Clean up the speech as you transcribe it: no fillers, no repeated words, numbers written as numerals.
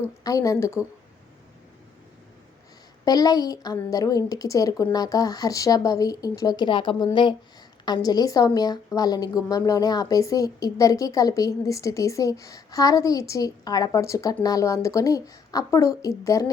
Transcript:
అయినందుకు. పెళ్ళయి అందరూ ఇంటికి చేరుకున్నాక హర్ష, భవి ఇంట్లోకి రాకముందే అంజలి, సౌమ్య వాళ్ళని గుమ్మంలోనే ఆపేసి ఇద్దరికీ కలిపి దిష్టి తీసి హారతి ఇచ్చి ఆడపడుచు కట్నాలు అందుకొని అప్పుడు ఇద్దరిని.